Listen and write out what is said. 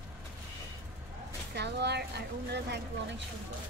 সালোয়ার আর ওড়নাটা থাকবে অনেক সুন্দর।